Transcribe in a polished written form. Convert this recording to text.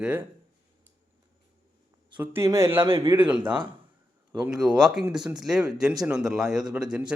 சுற்றியுமே எல்லாமே வீடுகள் தான். உங்களுக்கு வாக்கிங் டிஸ்டன்ஸ்லேயே ஜங்ஷன் வந்துடலாம். எதுக்கூட ஜங்ஷன்.